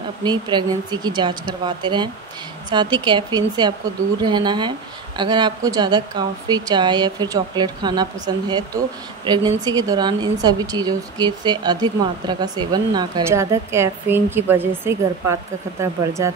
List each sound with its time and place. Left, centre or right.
0.2 s speech: centre